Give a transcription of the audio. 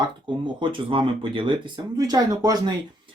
Практику хочу з вами поділитися. Ну, звичайно, кожний.